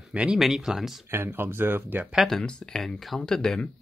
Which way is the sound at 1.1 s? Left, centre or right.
Right.